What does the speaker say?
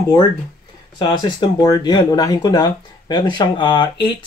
Board. Sa system board, yun, unahin ko na. Meron siyang 8